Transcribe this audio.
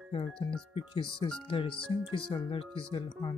geldiniz. Bu kez sizler için güzeller güzel.